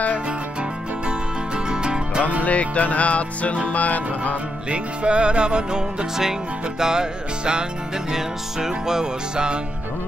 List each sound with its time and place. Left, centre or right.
1.7 s music: right
2.4 s music: left
3.6 s music: left
4.6 s music: right; by 9.1 s centre